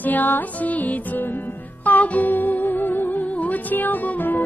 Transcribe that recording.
啥时阵，予母笑阮。